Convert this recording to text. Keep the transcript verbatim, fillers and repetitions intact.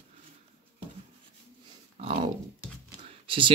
Ал.